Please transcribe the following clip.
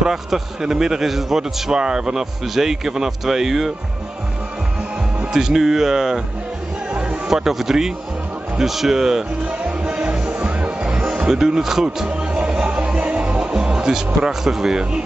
Prachtig. In de middag wordt het zwaar, zeker vanaf 2 uur. Het is nu 3:15, dus we doen het goed. Het is prachtig weer.